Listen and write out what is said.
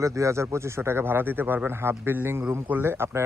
২,২৫০০ টাকা ভাড়া দিতে পারবেন। Half building room করলে আপনার।